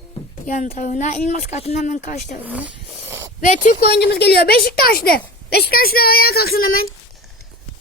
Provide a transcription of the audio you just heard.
Yan tarafına, Elmas kartının hemen karşı tarafında. Ve Türk oyuncumuz geliyor. Beşiktaşlı. Beşiktaşlı ayağa kalksın hemen.